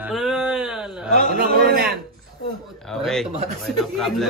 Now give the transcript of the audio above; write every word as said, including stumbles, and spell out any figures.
Ah, Puno, puno na yan. Okay, okay, no problem.